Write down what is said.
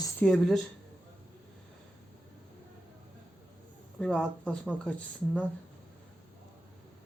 İsteyebilir. Rahat basmak açısından.